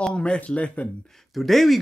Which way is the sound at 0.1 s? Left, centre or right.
Left.